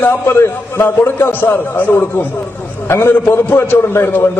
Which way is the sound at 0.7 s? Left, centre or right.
Left.